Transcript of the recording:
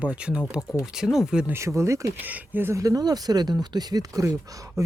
Бачу на упаковці. Ну, видно, що великий. Я заглянула всередину, хтось відкрив.